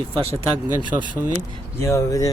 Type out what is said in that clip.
পাশে থাকবেন সবসময়, যেভাবে।